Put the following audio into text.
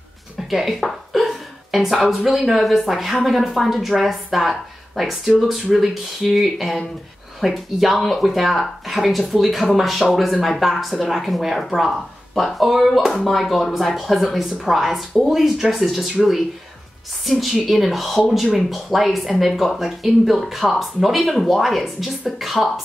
Okay. And so I was really nervous, like, how am I gonna find a dress that like still looks really cute and like young without having to fully cover my shoulders and my back so that I can wear a bra? But oh my God, was I pleasantly surprised. All these dresses just really cinch you in and hold you in place, and they've got like inbuilt cups, not even wires, just the cups.